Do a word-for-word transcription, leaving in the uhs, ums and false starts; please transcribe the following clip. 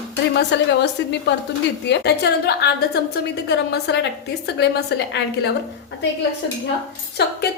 तर हे मसाले व्यवस्थित मी परतून घेते. त्याच्यानंतर अर्धा चमचा मी इथे गरम मसाला टाकते. सगळे मसाले ॲड केल्यावर आता एक लक्षात घ्या, शक्यतो.